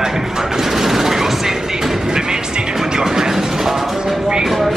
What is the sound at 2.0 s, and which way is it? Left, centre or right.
Speech, right.